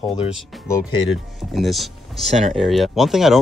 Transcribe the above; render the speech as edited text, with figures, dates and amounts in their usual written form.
Holders located in this center area. One thing I don't